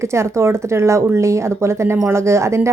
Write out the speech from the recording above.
ചേർത്ത് കൊടുത്തിട്ടുള്ള ഉള്ളി, അതുപോലെ തന്നെ മുളക്, അതിന്റെ